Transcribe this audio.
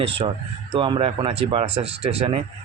তো আমরা এখন আছি বারাসাত স্টেশনে।